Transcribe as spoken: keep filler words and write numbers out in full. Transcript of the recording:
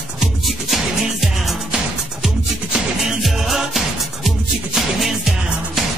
Boom, chicka, chicka, hands down. Boom, chicka, chicka, hands up. Boom, chicka, chicka, hands down.